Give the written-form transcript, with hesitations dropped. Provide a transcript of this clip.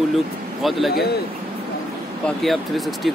Look बहुत अलग है। बाकी आप 360।